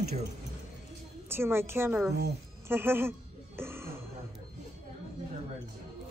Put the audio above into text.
To my camera. No.